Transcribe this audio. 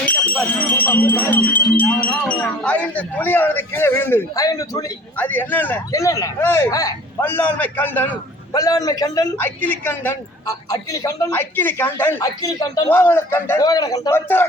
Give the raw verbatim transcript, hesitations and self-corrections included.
ஐந்து துளியானது கீழே விழுந்தது. ஐந்து துளி. அது என்னென்ன? என்னென்ன? ஏய், ஆ. வல்லாண்மை கண்டன், வல்லாண்மை கண்டன், அக்கினி கண்டன், அ- அக்கினி கண்டன், அக்கினி கண்டன், அக்கினி கண்டன், கோவல கண்டன், கோகன கண்டன். வச்சர.